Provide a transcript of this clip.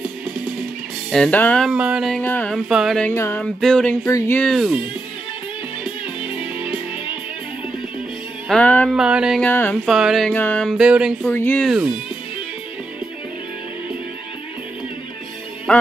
And I'm mining, I'm fighting, I'm building for you. I'm mining, I'm fighting, I'm building for you.